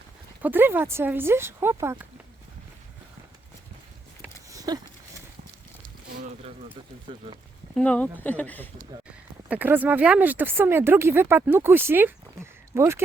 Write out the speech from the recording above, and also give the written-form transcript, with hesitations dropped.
Podrywa cię, widzisz? Chłopak. Ona od razu na defensywę. No. Tak rozmawiamy, że to w sumie drugi wypad Nukusi, bo już